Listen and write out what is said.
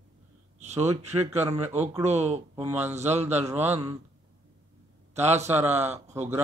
سوچ فکر مې وکړو په منزل د ژوند تا سره خو.